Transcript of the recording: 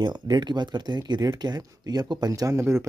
Rate की बात करते हैं कि रेट क्या है, तो ये आपको 95 रुपये।